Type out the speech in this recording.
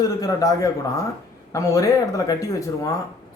இருக்கிற டாகே கூட நம்ம ஒரே இடத்துல கட்டி வச்சுருவோம்.